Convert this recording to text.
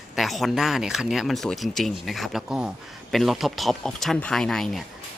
แต่ Honda เนี่ยคันนี้มันสวยจริง ๆ นะครับ แล้วก็เป็นรถท็อปท็อปออปชั่นภายในเนี่ย